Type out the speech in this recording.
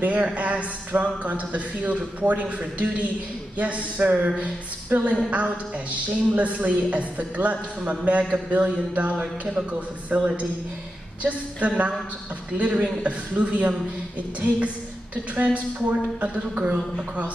Bare ass drunk onto the field reporting for duty, yes sir, spilling out as shamelessly as the glut from a mega billion-dollar chemical facility, just the amount of glittering effluvium it takes to transport a little girl across.